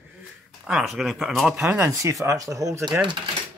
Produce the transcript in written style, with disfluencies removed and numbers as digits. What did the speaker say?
I'm actually going to put another pound in and see if it actually holds again.